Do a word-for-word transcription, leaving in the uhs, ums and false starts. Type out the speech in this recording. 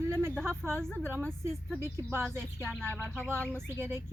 Daha fazladır ama siz tabii ki bazı etkenler var. Hava alması gerekiyor.